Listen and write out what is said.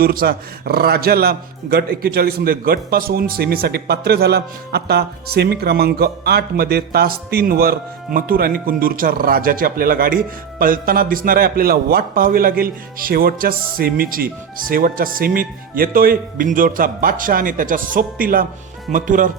कुंदूरचा राजाला गट 41मध्ये गट पास होऊन सेमीसाठी पात्र झाला. आता सेमी क्रमांक 8मध्ये तास 3वर मथुर आणि कुंदूरच्या राजाची आपल्याला गाडी पळताना दिसणार आहे. आपल्याला वाट पाहावी लागेल शेवटच्या सेमीची. शेवटच्या सेमीत येतोय बिंजोडचा बादशाह आणि त्याच्या सोबतीला मथुरा.